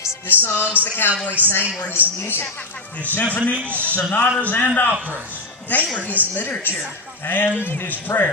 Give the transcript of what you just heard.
The songs the cowboy sang were his music. His symphonies, sonatas, and operas. They were his literature. And his prayer.